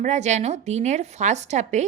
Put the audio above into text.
আমরা যেন দিনের ফার্স্ট হাফে।